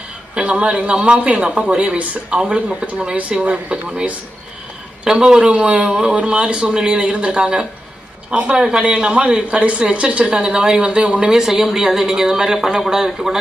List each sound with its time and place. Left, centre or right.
0.3 s speech: right
5.2 s speech: centre
5.5 s speech: right
7.4 s speech: centre
11.3 s a woman's voice: centre